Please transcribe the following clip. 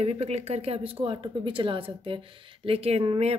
पे क्लिक करके आप इसको ऑटो पे भी चला सकते हैं, लेकिन मैं।